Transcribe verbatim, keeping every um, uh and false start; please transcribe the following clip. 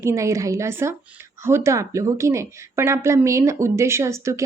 की नाही राहील, असं होतं आपलं, हो की नाही? पण आपला मेन उद्देश असतो की.